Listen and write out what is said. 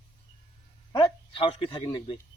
হ্যাঁ, সাহস কি থাকিন দেখবে।